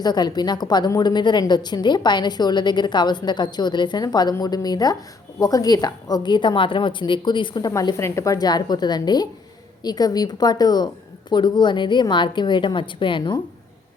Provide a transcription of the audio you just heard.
కలిపి నాకు 13 మీద 2 వచ్చింది. పైన షోల్డర్ దగ్గర కావాల్సిన ఖర్చు వదిలేసాను. 13 మీద ఒక గీత మాత్రమే వచ్చింది. ఎక్కువ తీసుకుంటే మళ్ళీ ఫ్రంట్ పార్ట్ జారిపోతుందండి. ఇక వీపు పాటు పొడుగు అనేది మార్కింగ్ వేయడం మర్చిపోయాను.